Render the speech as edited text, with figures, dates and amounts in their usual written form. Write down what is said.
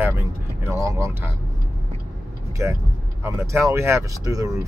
Having in a long, long time. Okay? I mean, the talent we have is through the roof.